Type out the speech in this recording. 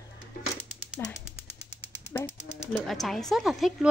Đây, bếp lửa cháy rất là thích luôn.